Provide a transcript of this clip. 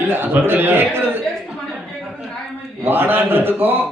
இல்ல, அது கூட பத்தலையா? கேக்குறது வாடான்றதுக்கும்.